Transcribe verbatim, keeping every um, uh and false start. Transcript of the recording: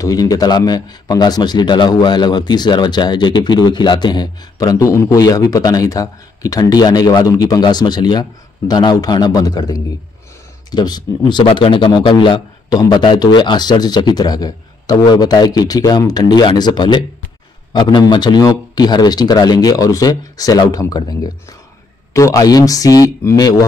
हुई, जिनके तालाब में पंगास मछली डाला हुआ है, लगभग तीस हज़ार बच्चा है, जेके फिर वे खिलाते हैं। परंतु उनको यह भी पता नहीं था कि ठंडी आने के बाद उनकी पंगास मछलियाँ दाना उठाना बंद कर देंगी। जब उनसे बात करने का मौका मिला तो हम बताए तो वे आश्चर्यचकित रह गए। तब वो बताए कि ठीक है, हम ठंडी आने से पहले अपने मछलियों की हार्वेस्टिंग करा लेंगे और उसे सेल आउट हम कर देंगे। तो I M C में वह।